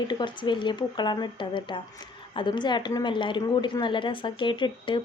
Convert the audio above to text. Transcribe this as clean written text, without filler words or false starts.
കുറച്ച് വലിയ പൂക്കളാണ് ഇട്ടത് കേട്ടോ. അതും ചേട്ടനും എല്ലാവരും കൂടി നല്ല രസമൊക്കെ ആയിട്ട് ഇട്ട്.